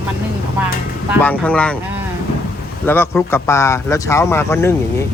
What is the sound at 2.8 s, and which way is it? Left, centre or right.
Speech, centre.